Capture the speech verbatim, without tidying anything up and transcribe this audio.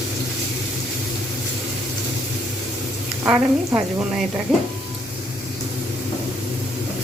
আর আমি ভাজবো না এটাকে।